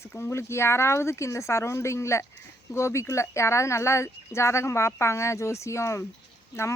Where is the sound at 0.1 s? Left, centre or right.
Left.